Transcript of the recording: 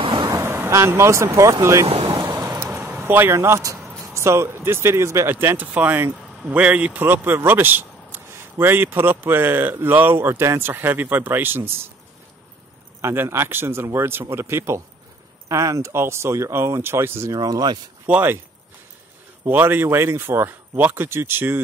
And most importantly, why you're not. So this video is about identifying where you put up with rubbish, where you put up with low or dense or heavy vibrations, and then actions and words from other people, and also your own choices in your own life. Why? What are you waiting for? What could you choose?